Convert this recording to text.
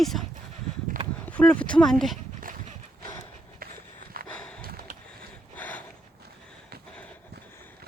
있어. 불로 붙으면 안 돼.